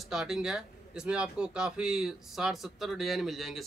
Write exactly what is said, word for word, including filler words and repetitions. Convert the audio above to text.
Starting है, इसमें आपको काफ़ी साठ सत्तर डिजाइन मिल जाएंगे।